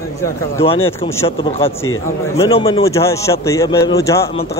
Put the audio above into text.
دوانيتكم الشط بالقادسيه. منو من وجهاء الشطي، من وجهاء منطقة؟